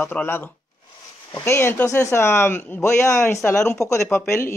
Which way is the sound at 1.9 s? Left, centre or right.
Left.